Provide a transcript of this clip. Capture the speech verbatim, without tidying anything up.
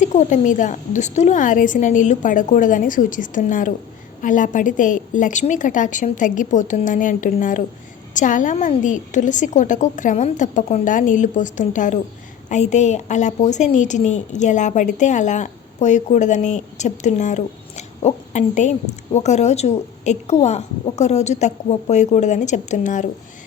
కోట మీద దుస్తులు ఆరేసిన నీళ్లు పడకూడదని సూచిస్తున్నారు. అలా పడితే లక్ష్మీ కటాక్షం తగ్గిపోతుందని అంటున్నారు. చాలామంది తులసి కోటకు క్రమం తప్పకుండా నీళ్లు పోస్తుంటారు. అయితే అలా పోసే నీటిని ఎలా పడితే అలా పోయకూడదని చెప్తున్నారు. అంటే ఒకరోజు ఎక్కువ, ఒకరోజు తక్కువ పోయకూడదని చెప్తున్నారు.